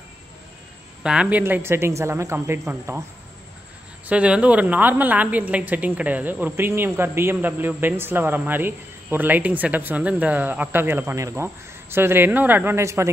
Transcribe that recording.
இப்போ ambient light settings எல்லாமே complete பண்ணிட்டோம். ஸோ இது வந்து ஒரு normal ambient light setting கிடையாது. ஒரு premium car BMW பென்ஸில் வர மாதிரி ஒரு லைட்டிங் செட்டப்ஸ் வந்து இந்த ஆக்டாவியாவில் பண்ணியிருக்கோம். ஸோ இதில் என்ன ஒரு அட்வான்டேஜ் பார்த்தீங்கன்னா